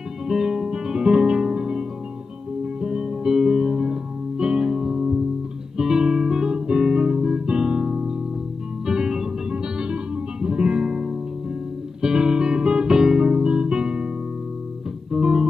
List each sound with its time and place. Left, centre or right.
0.5 s music: right
5.8 s guitar: centre
6.5 s guitar: right
8.8 s music: centre
10.4 s music: right